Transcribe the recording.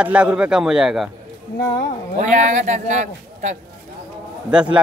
7 लाख रुपए कम हो जाएगा। ना हो जाएगा 10 लाख तक। 10 लाख।